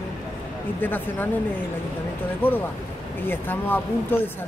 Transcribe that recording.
Internacional en el Ayuntamiento de Córdoba y estamos a punto de salir.